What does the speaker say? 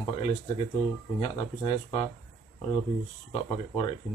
Pakai listrik itu punya, tapi saya lebih suka pakai korek gini.